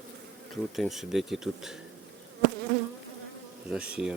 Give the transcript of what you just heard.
Трутень сидить і тут засіяно.